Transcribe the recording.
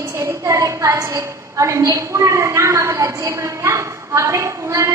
છેદિકા રેખા છે અને મેં ખૂણાના નામ આપેલા, જેમાં આપણે ખૂણાના.